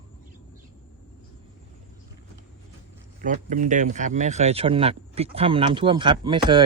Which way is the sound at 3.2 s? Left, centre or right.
Right.